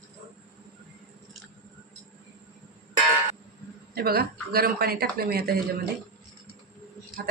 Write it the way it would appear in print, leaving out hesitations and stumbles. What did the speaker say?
हे बघा, गरम पाणी टाकलं मी आता ह्याच्यामध्ये. आता.